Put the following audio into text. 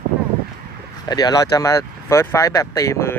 เดี๋ยวเราจะมา first flight แบบตีมือ